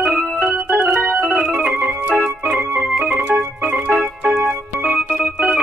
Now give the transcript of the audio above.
(no speech)